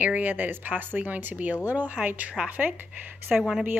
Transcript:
Area that is possibly going to be a little high traffic, so I want to be